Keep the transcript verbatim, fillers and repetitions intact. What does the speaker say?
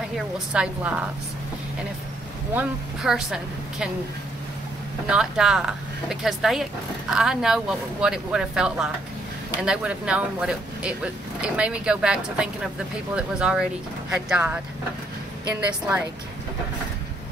Here will save lives. And if one person can not die, because they, I know what, what it would have felt like, and they would have known what it, it was. It made me go back to thinking of the people that was already had died in this lake.